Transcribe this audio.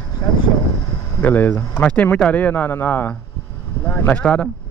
Estrada de chão. Beleza. Mas tem muita areia na estrada?